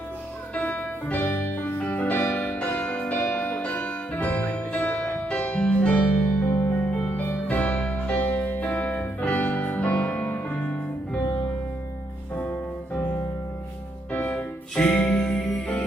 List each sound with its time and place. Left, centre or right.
0.5 s music: left
3.2 s music: left
3.5 s music: left
6.5 s music: left
6.8 s music: left
12.4 s music: left
14.1 s music: left; by 15.8 s centre